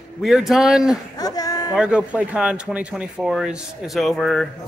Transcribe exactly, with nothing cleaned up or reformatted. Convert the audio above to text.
We are done. Well done. Largo PlayCon twenty twenty-four is, is over.